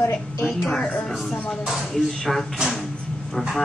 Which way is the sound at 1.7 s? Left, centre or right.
Centre.